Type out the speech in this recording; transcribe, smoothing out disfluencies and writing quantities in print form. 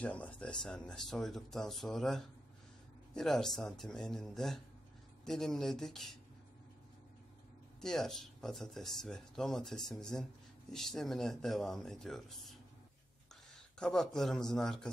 Camı desenli soyduktan sonra birer santim eninde dilimledik. Diğer patates ve domatesimizin işlemine devam ediyoruz. Kabaklarımızın arkasına